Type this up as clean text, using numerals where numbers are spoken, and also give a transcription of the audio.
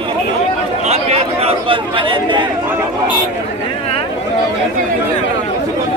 మా పేరు రాసుకోవాల్సిన పని ఏంది?